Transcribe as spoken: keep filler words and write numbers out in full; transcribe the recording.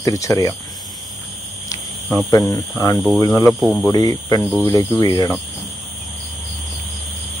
തിരിച്ചറിയാം. ആ പെൺ ആൺപൂവിൽ നിന്നുള്ള പൂമ്പൊടി പെൺപൂവിലേക്ക് വീഴണം.